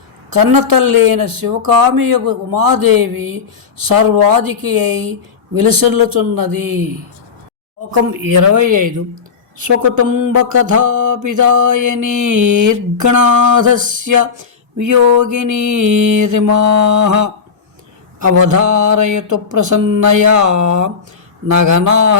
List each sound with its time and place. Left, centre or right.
0.3 s mantra: right
8.1 s mantra: right
18.3 s mantra: right